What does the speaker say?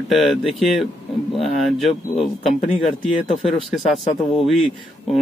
देखिए, जब कंपनी करती है तो फिर उसके साथ साथ वो भी।